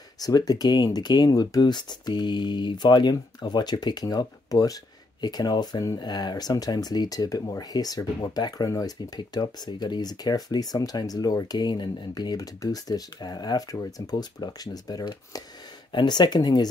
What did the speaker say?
So with the gain, the gain will boost the volume of what you're picking up, but it can often or sometimes lead to a bit more hiss or a bit more background noise being picked up. So you got to use it carefully. Sometimes a lower gain and being able to boost it afterwards in post-production is better. And the second thing is